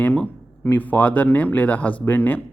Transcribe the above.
Name, మీ father name లేదా husband name.